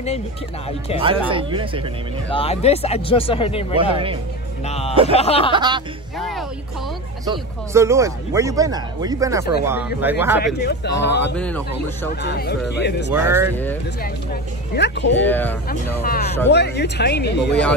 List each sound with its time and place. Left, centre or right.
0.9 s speech: centre
2.3 s speech: centre
4.6 s speech: centre
5.5 s speech: centre
6.1 s speech: centre
10.4 s speech: left
11.3 s speech: centre
12.2 s speech: left
13.1 s speech: centre
14.8 s speech: left
15.1 s speech: centre
15.7 s speech: left